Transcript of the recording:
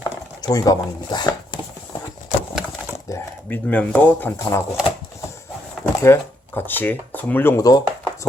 종이 가방입니다. 네, 밑면도 탄탄하고 이렇게 같이 선물용으로.